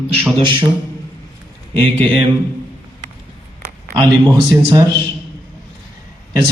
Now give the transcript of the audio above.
সদস্য AKM Ali Mohsin sir.